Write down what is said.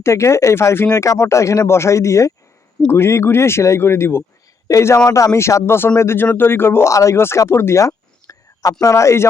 থেকে এই ফাইফিনের কাপড়টা এখানে বসাই দিয়ে ঘুরিয়ে ঘুরিয়ে সেলাই করে দিব। এই জামাটা আমি 7 বছর মেয়েদের জন্য তৈরি করব 2.5 গজ কাপড় দিয়া। আপনারা এই